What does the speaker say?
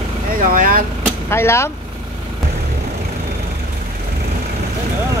Nghe rồi anh. Hay lắm. Cái nữa.